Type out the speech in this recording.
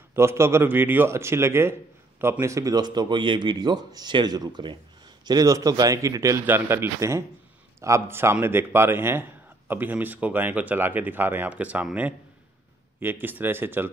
दोस्तों अगर वीडियो अच्छी लगे तो अपने सभी दोस्तों को ये वीडियो शेयर ज़रूर करें। चलिए दोस्तों गाय की डिटेल जानकारी लेते हैं। आप सामने देख पा रहे हैं, अभी हम इसको गाय को चला के दिखा रहे हैं आपके सामने, ये किस तरह से चलती।